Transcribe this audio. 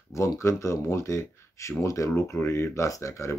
Vă încântă multe și multe lucruri de-astea care